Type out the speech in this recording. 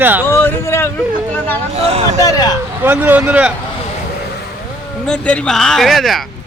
இருக்கிற விழுப்புரத்துல நான் வந்து வர மாட்டாரு. வந்துரு வந்துரு. இன்னும் தெரியுமா? தெரியாதா?